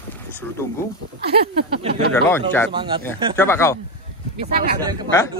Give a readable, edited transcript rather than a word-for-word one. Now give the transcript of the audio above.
Disuruh tunggu. Dia udah loncat. Ya. Coba kau. Bisa nggak? Hah?